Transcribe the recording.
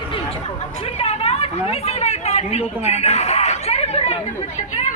జిందాబాద్ BCY party. చెరుకు రైతు గుర్తుకే.